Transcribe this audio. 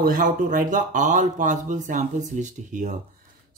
We have to write the all possible samples list here.